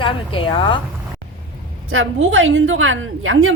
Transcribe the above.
삶을게요. 자, 무가 있는 동안 양념.